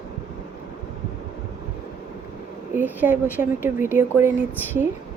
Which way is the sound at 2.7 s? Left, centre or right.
Centre.